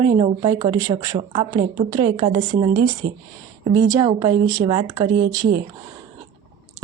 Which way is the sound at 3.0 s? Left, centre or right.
Right.